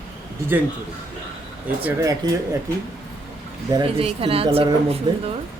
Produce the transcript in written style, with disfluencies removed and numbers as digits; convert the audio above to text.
Design চুড়ি, এইটা একই একই ভ্যারাইটিস তিন কালারের মধ্যে। সুন্দর।